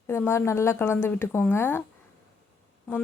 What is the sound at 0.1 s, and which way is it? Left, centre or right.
A woman's voice, centre.